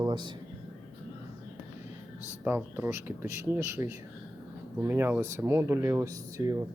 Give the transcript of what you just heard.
Став трошки точніший. Помінялися модулі ось ці от.